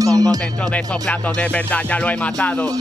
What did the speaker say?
Pongo dentro de estos platos, de verdad ya lo he matado.